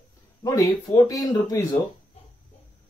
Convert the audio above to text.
ನೋಡಿ, 14 ರುಪೀಸ್.